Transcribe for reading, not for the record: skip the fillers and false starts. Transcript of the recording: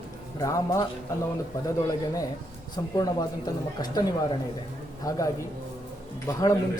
ರಾಮ ಅನ್ನೋ ಒಂದು ಪದದೊಳಗೇ ಸಂಪೂರ್ಣವಾದಂಥ ನಮ್ಮ ಕಷ್ಟ ನಿವಾರಣೆ ಇದೆ. ಹಾಗಾಗಿ ಬಹಳ ಮುಂಚೆ.